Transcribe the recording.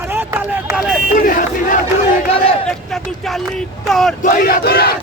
তালে তালে খুনি হাসিনা দুই গালে। একটা দুটা লিগ তোর। দইরা দইরা।